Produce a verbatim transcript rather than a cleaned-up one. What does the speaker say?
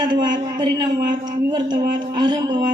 वाद, परिणामवाद, विवर्तवाद, आरंभवाद.